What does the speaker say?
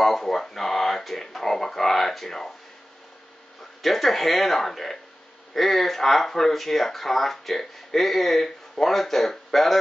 For whatnot, and oh my god, you know. Get your hand on it. It is absolutely a classic. It is one of the better.